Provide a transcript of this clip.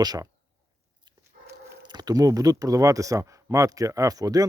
Тому будуть продаватися матки F1.